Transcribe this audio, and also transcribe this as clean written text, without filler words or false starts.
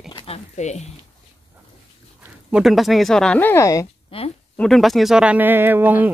Apik. Mudun pas ning ngisorane kae. Hah? Mudun pas ngisorane wong.